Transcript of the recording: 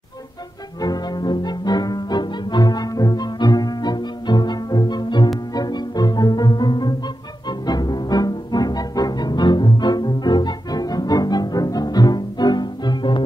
(no speech)